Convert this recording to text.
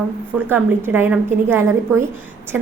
Full completed ആയി. നമുക്കിനി gallery പോയി.